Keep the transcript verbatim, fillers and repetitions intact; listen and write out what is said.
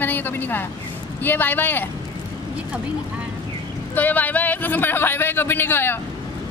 मैंने ये कभी नहीं खाया। ये वाई वाई है, ये कभी नहीं खाया। तो ये वाई वाई है क्योंकि मैंने वाई वाई कभी नहीं खाया।